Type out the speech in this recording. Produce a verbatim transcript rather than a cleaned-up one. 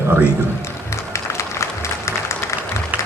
അറിയിക്കുന്നു.